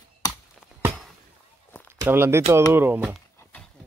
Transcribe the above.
Está blandito o duro, ma.